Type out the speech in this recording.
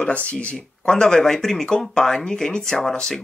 d'Assisi, quando aveva i primi compagni che iniziavano a seguirlo.